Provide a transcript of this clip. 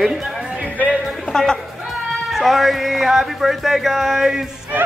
Sorry, happy birthday, guys.